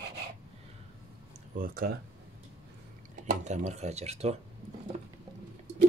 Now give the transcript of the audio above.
Waa kaa liintaa markaa jarto.